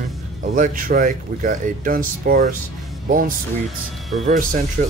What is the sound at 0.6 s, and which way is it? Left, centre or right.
Speech, right.